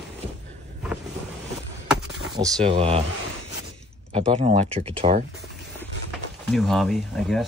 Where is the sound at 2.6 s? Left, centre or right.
Centre.